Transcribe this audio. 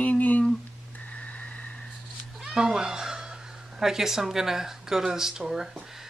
Oh well, I guess I'm gonna go to the store.